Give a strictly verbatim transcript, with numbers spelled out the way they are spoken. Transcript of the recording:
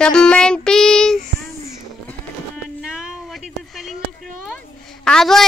Come and peace. Uh, now, what is the spelling of rose? R O.